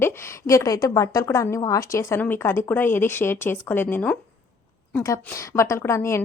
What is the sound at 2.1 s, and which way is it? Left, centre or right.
Speech, left.